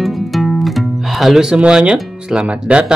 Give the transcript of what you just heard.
Halo semuanya, selamat datang.